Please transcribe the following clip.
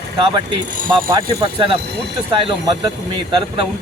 కాబట్టి మా పార్టీ పక్షాన పూర్తి స్థాయిలో మద్దతు మీ తరపున.